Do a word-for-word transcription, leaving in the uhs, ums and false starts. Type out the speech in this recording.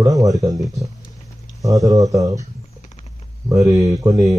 కూడా వారికి అందించాం. ఆ తర్వాత మరి కొన్ని.